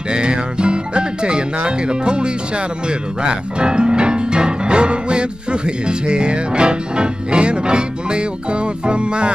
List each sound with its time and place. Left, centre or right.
0.1 s speech: right